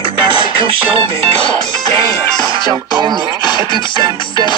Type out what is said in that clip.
Body, come show me. Come on, dance, jump on it. If you sexy.